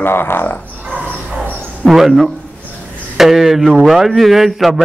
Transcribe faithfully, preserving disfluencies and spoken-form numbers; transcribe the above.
La Bajada? Bueno, el lugar directamente.